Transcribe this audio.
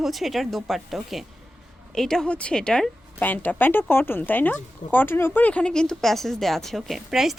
হচ্ছে এটার দোপাট্টা, ওকে। এটা হচ্ছে এটার প্যান্টটা, প্যান্টটা কটন, তাই না? কটনের উপর এখানে কিন্তু প্যাসেজ দেওয়া আছে, ওকে। প্রাইস।